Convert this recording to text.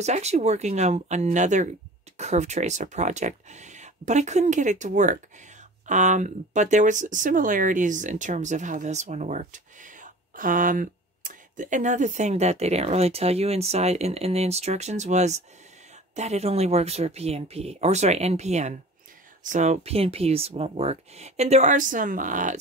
Was actually working on another Curvetracer project, but I couldn't get it to work. But there was similarities in terms of how this one worked. Another thing that they didn't really tell you inside in the instructions was that it only works for PNP, or sorry, NPN. So PNPs won't work. And there are some